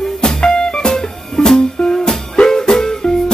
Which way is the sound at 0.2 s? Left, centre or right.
Left.